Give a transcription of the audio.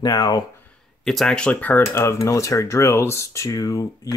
Now, it's actually part of military drills to